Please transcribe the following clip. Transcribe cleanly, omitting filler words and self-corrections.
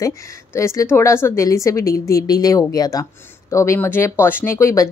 तो इसलिए थोड़ा सा दिल्ली से भी डिले हो गया था। तो अभी मुझे पहुंचने को ही बज।